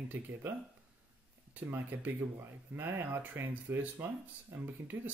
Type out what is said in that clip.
Together to make a bigger wave, and they are transverse waves, and we can do the